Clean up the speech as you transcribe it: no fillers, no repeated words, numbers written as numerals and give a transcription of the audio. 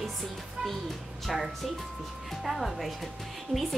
Is safety. Char, safety. Tama ba yun? Hindi.